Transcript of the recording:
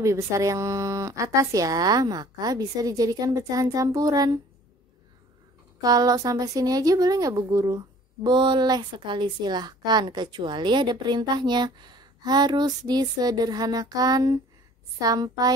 Lebih besar yang atas ya, maka bisa dijadikan pecahan campuran. Kalau sampai sini aja boleh nggak Bu Guru? Boleh sekali, silahkan, kecuali ada perintahnya. Harus disederhanakan sampai.